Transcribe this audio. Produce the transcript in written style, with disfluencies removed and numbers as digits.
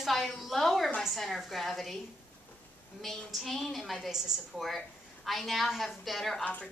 If I lower my center of gravity, maintain in my base of support, I now have better opportunity.